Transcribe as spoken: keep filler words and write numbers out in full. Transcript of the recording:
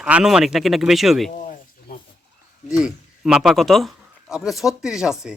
আনুমানিক নাকি নাকি বেশি হবে? জি। মাপা কত? আপনার ছত্রিশ আছে।